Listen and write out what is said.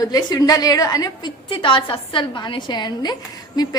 వదిలేసి ఉండలేడు అనే పిచ్చి థాట్స్ అస్సలు మానేసేయండి. మీ.